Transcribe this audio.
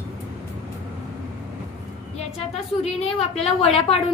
याच्या आता सुरीने आपल्याला वड्या पाडून.